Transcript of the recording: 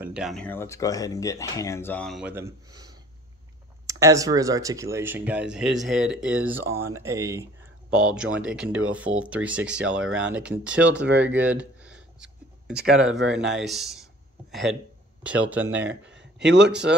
And down here, let's go ahead and get hands on with him. As for his articulation, guys, his head is on a ball joint. It can do a full 360 all the way around. It can tilt very good. It's got a very nice head tilt in there. He looks